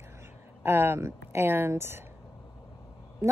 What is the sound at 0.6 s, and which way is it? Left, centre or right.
A woman's voice, right.